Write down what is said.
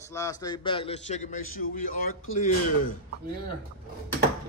Slide stay back. Let's check and make sure we are clear. Clear.